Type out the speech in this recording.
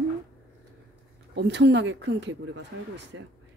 엄청나게 큰 개구리가 살고 있어요.